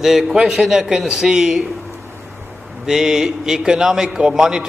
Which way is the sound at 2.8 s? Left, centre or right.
Centre.